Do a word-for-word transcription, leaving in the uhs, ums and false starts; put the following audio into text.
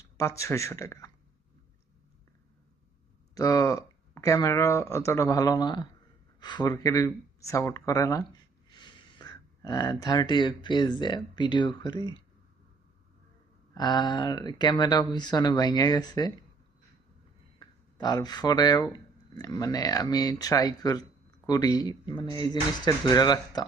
পাঁচ ছয়শো টাকা। তো ক্যামেরা অতটা ভালো না, ফোর কে সাপোর্ট করে না, থার্টি এফপিএস দিয়ে ভিডিও করি। আর ক্যামেরা পিছনে ভেঙে গেছে, তারপরেও মানে আমি ট্রাই করি, মানে এই জিনিসটা ধরে রাখতাম।